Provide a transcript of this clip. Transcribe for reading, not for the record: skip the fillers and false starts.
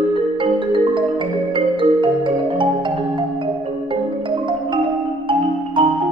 (no speech)